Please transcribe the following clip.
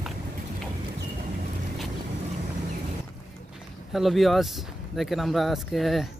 Hello viewers, দেখেন আমরা আজকে।